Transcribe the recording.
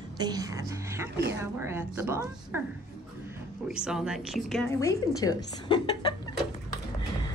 They have happy hour at the bar. We saw that cute guy waving to us.